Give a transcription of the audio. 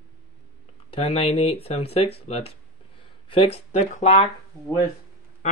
10, 9, 8, 7, 6. Let's fix the clock with.